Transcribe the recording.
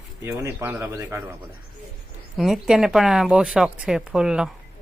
એવું નહીં, પાંદડા બધે કાઢવા પડે. નિત્યને પણ બહુ શોખ છે ફૂલનો.